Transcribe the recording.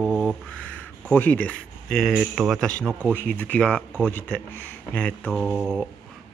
コーヒーです。私のコーヒー好きが高じて、